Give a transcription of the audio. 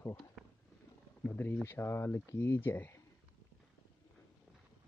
हो, बद्री विशाल की जय।